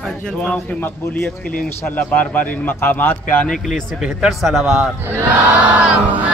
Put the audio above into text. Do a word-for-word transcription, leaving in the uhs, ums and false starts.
दुआओं की मकबूलियत के लिए इंशाअल्लाह बार बार इन मकामात पे आने के लिए इससे बेहतर सलावात।